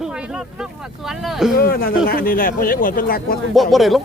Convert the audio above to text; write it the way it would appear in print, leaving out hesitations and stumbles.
ลงหัวสวนเลย เออ นั่นน่ะ นี่แหละ พ่อใหญ่อ้วนเป็นลักวัด บ่ได้ลง